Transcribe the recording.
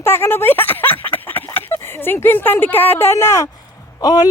Ka na ba yan? 50 dekada na. Oh.